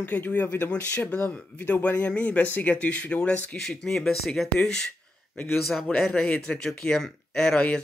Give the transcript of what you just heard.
Egy újabb videóban, és ebben a videóban ilyen mély beszélgetős videó lesz, kicsit mély beszélgetős, meg igazából erre a hétre csak ilyen, erre a